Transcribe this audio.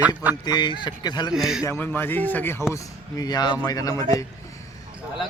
पण ते शक्य झालं नाही. त्यामुळे माझी ही सगळी हौस मी या मैदानामध्ये.